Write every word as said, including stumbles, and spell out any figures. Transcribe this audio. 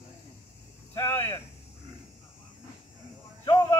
Battalion. Shoulder.